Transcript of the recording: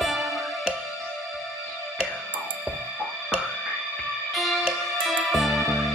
(no speech)